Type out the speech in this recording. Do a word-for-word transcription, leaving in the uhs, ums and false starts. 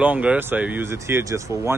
Longer, so I use it here just for one.